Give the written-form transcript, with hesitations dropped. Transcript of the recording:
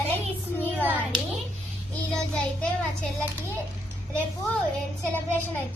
It's me Vani. ఈరోజు అయితే మా చెల్లెకి రేపు ఏం సెలబ్రేషన్.